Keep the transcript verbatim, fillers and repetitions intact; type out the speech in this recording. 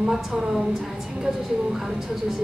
엄마처럼 잘 챙겨주시고 가르쳐주신.